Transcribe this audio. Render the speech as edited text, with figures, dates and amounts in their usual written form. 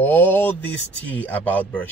All this tea about.